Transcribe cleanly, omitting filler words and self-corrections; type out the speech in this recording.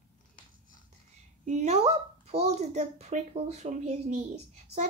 Noah pulled the prickles from his knees.